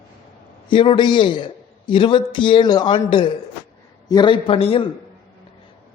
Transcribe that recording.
இவருடைய 27 ஆண்டு இறைப்பணியில்.